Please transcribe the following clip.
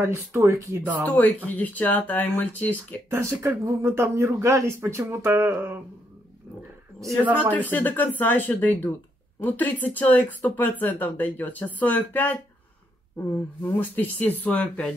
Стойкие дамы. Стойкие девчата и мальчишки. Даже как бы мы там не ругались, почему-то все Я смотрю, все до конца еще дойдут. Ну, 30 человек 100% дойдет. Сейчас 45. Может, и все 45.